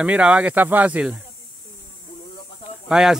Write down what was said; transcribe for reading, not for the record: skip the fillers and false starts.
Mira, va que está fácil. Vaya.